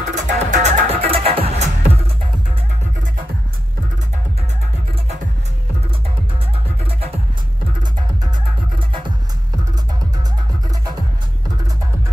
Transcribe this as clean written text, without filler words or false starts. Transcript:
(no speech)